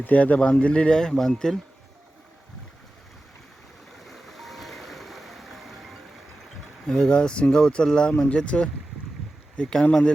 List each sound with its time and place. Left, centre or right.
0.0 s speech: left; by 1.5 s centre
4.0 s vehicle: centre
6.8 s speech: centre